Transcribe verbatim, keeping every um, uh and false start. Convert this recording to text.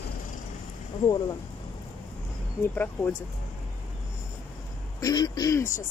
Горло не проходит. Сейчас.